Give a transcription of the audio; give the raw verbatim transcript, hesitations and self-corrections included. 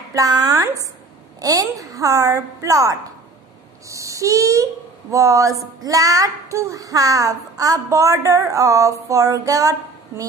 Plants in her plot. She was glad to have a border of forget.